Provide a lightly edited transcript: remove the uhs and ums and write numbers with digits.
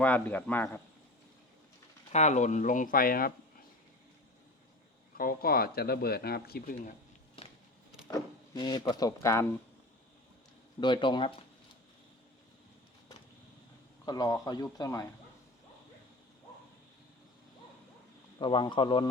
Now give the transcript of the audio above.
ว่าเดือดมากครับ ถ้าหล่นลงไฟนะครับ เขาก็จะระเบิดนะครับขี้ผึ้งครับ นี่ประสบการณ์ โดยตรงครับ ก็รอเขายุบสักหน่อย ระวังเขาล้น